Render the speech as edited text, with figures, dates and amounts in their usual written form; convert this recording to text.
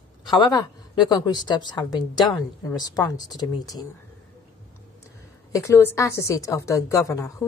However, no concrete steps have been done in response to the meeting. A close associate of the governor, who